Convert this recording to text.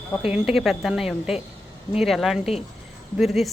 ఒక ఇంటికి పెద్దన్నయ్య ఉంటే మీరు ఎలాంటి బిరుదు?